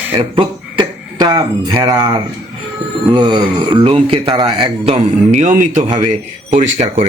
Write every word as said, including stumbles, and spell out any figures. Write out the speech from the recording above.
এর প্রত্যেকটা ভেড়ার লো- লোমকে তারা একদম নিয়মিতভাবে পরিষ্কার করে।